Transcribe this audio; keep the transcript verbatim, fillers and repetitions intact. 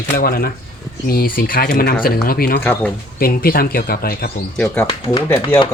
เขาเรียกว่าอะไรนะ มีสินค้าจะมานำเสนอเนาะพี่เนาะ ครับผม เป็นพี่ทำเกี่ยวกับอะไรครับผม เกี่ยวกับหมูแดดเดียว